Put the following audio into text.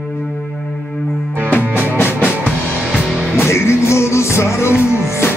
Waiting for the shadows.